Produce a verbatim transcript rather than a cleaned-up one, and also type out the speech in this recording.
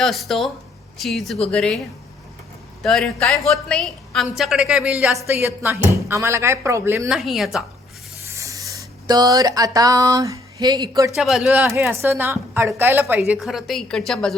असतो चीज वगैरे. तर काय होत नाही, आमच्याकडे काय बिल जास्त येत नाही, आम्हाला काय प्रॉब्लेम नाही याचा. तर आता हे इकडच्या बाजूला आहे असं ना अडकायला पाहिजे खरं, ते इकडच्या बाजूला.